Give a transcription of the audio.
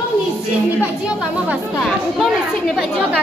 Ni seat ni baihching yo kamo baska. Uklau ni seat ni baihching yo ka.